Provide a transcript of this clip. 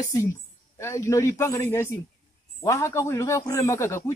Esimbo. Lino lipanga nengine esimbo. Wakhaka khwilukha khuremakaka.